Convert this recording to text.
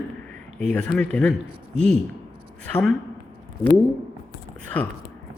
A가 3일 때는 2, 3, 5, 4.